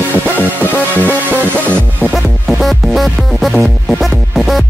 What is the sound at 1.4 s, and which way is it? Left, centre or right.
Music, left.